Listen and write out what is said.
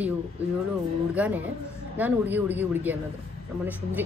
ಇವಳು ಹುಡುಗನೇ, ನಾನು ಹುಡುಗಿ ಹುಡುಗಿ ಹುಡುಗಿ ಅನ್ನೋದು. ನಮ್ಮನೆ ಸುಂದ್ರಿ.